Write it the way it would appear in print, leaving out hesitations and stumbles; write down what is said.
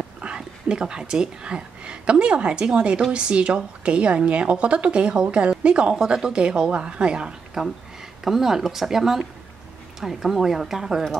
呢個牌子係啊，咁呢個牌子我哋都試咗幾樣嘢，我覺得都幾好嘅。呢個我覺得都幾好啊，係啊，咁啊61蚊，係咁我又加佢落。